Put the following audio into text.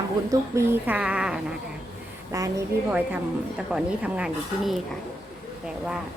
ำบุญทุกปีค่ะนะคะ ร้านนี้พี่พลอยทำแต่ก่อนนี้ทำงานอยู่ที่นี่ค่ะ แต่ว่า